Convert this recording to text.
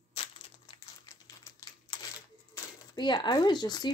But yeah, I was just